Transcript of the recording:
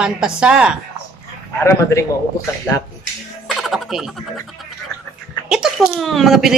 Pantasa. Para madaling maubos ang lapis. Okay. Ito pong mga